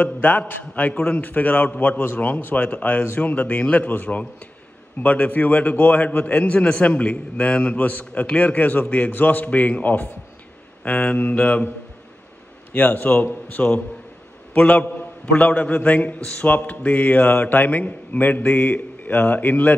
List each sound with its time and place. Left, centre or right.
0.0 s a man's voice: left
3.9 s a man's voice: left
5.0 s a man's voice: left
12.7 s a man's voice: left